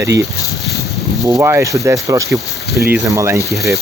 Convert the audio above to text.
Буває, що десь трошки лізе маленький гриб.